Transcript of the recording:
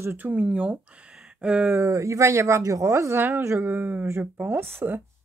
Tout mignon. Il va y avoir du rose, hein, je pense.